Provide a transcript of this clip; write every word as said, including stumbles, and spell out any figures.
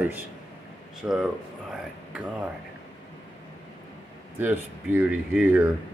So, my God, this beauty here.